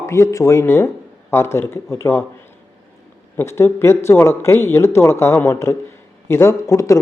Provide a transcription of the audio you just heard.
காப்பிய சுவைன்னு வார்த்தை இருக்குது. ஓகேவா? நெக்ஸ்ட்டு பேச்சு வழக்கை எழுத்து வழக்காக மாற்று. இதை கொடுத்துருங்க.